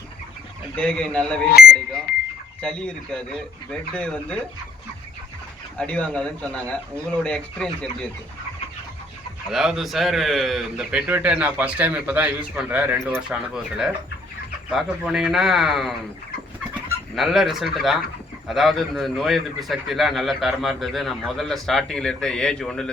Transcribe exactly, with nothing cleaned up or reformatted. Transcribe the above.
டேகை நல்ல வெயிட் கிடைக்கும், சளி இருக்காது, பெட்டு வந்து அடி வாங்காதுன்னு சொன்னாங்க. உங்களோட எக்ஸ்பீரியன்ஸ் எப்படி இருக்குது? அதாவது சார், இந்த பெட்வெட்டை நான் ஃபஸ்ட் டைம் இப்போ தான் யூஸ் பண்ணுறேன். ரெண்டு வருஷம் அனுபவத்தில் பார்க்க போனீங்கன்னா நல்ல ரிசல்ட்டு தான். அதாவது இந்த நோய் எதிர்ப்பு சக்தியெலாம் நல்ல தரமாக இருந்தது. நான் முதல்ல ஸ்டார்டிங்கில் இருந்த ஏஜ் ஒன்றுல.